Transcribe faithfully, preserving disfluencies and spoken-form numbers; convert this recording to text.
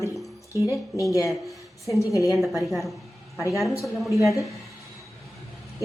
கீழே நீங்கள் செஞ்சீங்க இல்லையா அந்த பரிகாரம், பரிகாரம் சொல்ல முடியாது.